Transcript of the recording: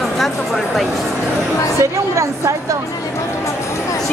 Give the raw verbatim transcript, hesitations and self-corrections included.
Tanto por el país. ¿Sería un gran salto?